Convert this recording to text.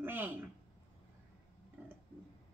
Maine.